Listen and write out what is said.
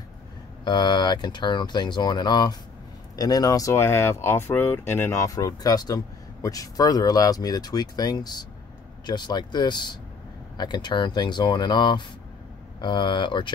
I can turn things on and off. And then also I have off-road and then off-road custom, which further allows me to tweak things just like this. I can turn things on and off, or change.